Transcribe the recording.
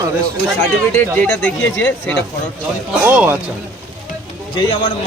ওই সার্টিফিকেট যেটা দেখিয়েছে সেটা ফরওয়ার্ড। ও আচ্ছা। যেই আমার।